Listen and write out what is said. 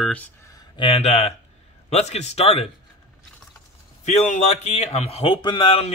And let's get started. Feeling lucky. I'm hoping that I'm